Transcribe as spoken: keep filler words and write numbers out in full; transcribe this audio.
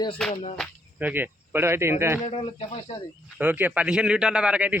చేస్తున్నా. ఓకే, ఇప్పుడు అయితే ఇంత. లీటర్లు కెపాసిటీ అది. ఓకే, పదిహేను లీటర్ల వరకు అయితే.